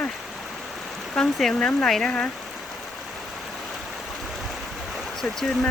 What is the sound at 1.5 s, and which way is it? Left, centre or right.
Speech, centre.